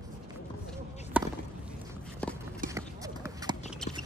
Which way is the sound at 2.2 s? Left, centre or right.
Centre.